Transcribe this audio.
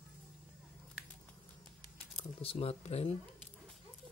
Kartu Smartfren.